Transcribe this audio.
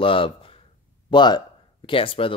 Love. But we can't spread the